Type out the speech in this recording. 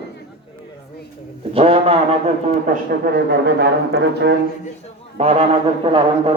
যে মা আমাদেরকে কষ্ট করে গর্ভে ধারণ করেছেন, বাবা আমাদেরকে লালন।